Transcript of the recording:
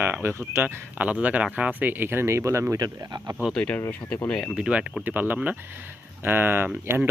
ওই ওষুধটা আলাদা জায়গায় রাখা আছে, এইখানে নেই বলে আমি ওইটার আপাতত এটার সাথে কোনো ভিডিও অ্যাড করতে পারলাম না।